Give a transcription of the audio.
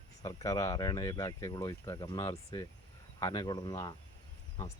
ಸರ್ಕಾರ, ಅರಣ್ಯ ಇಲಾಖೆಗಳು ಇತ್ತ ಗಮನ ಹರಿಸಿ ಆನೆಗಳನ್ನು.